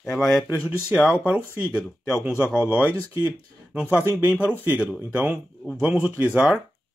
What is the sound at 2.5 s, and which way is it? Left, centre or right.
Speech, centre.